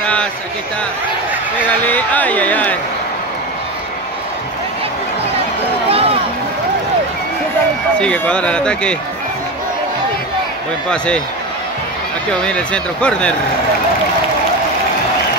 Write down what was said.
Aquí está. Pégale. Ay, ay, ay. Sigue Ecuador al ataque. Buen pase. Aquí va a venir el centro. Córner.